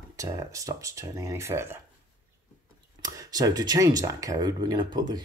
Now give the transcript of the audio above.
That stops turning any further. So to change that code, we're going to put the